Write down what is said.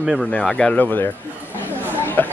Remember now, I got it over there.